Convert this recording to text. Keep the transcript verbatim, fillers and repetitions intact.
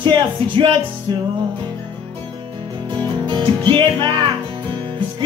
Chelsea drugstore to get my